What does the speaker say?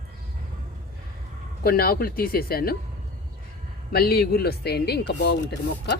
కొన్ని ఆకులు తీసేసాను, మళ్ళీ ఇగుర్లు వస్తాయండి, ఇంకా బాగుంటుంది మొక్క.